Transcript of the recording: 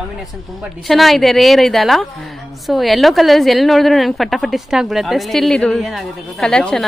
Combination ತುಂಬಾ ಚೆನ್ನಾಗಿದೆ, rare ಇದಲ್ಲ. So yellow colours ಎಲ್ಲಿ ನೋಡಿದ್ರು ನಂಗೆ ಫಟಾಫಟ್ ಇಷ್ಟ ಆಗ್ಬಿಡುತ್ತೆ. ಸ್ಟಿಲ್ ಇದು ಏನಾಗುತ್ತೆ ಗೊತ್ತಾ? ಕಲರ್.